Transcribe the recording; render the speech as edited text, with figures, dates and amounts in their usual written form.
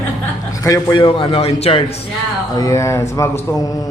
Kayo po yung ano in charge. Yeah, oo. Ayan, sa mga gustong